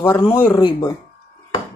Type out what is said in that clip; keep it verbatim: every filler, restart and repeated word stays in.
Отварной рыбы.